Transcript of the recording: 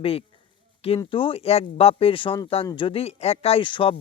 কিন্তু এক বাপের সন্তান যদি একাই সব।